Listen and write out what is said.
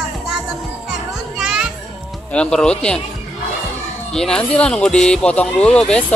Dalam perutnya. Dalam perutnya. Ya nanti lah nunggu dipotong dulu besok.